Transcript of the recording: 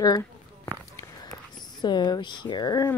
So here I'm